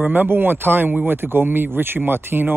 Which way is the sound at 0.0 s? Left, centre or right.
Right.